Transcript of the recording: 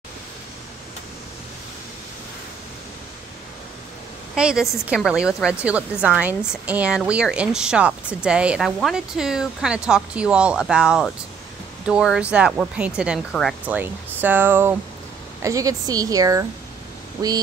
Hey, this is Kimberly with RedTulip Designs, and we are in shop today, and I wanted to kind of talk to you all about doors that were painted incorrectly. So, as you can see here, we